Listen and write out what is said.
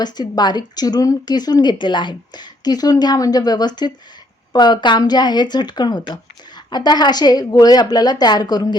व्यवस्थित बारीक चिरून किसून घेतलेला आहे. किसून घ्या म्हणजे व्यवस्थित काम जे आहे झटकन होतं. आता असे गोळे आपल्याला तयार करून.